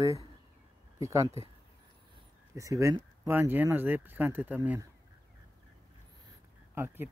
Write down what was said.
De picante. Que si ven, van llenas de picante también. Aquí.